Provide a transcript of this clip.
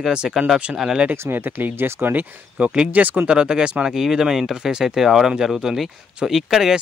ఇక్కడ second option analytics మీద అయితే క్లిక్ చేసుకోండి. సో క్లిక్ చేసుకున్న తర్వాత గైస్ మనకి ఈ విధమైన ఇంటర్ఫేస్ అయితే రావడం జరుగుతుంది. సో ఇక్కడ గైస్.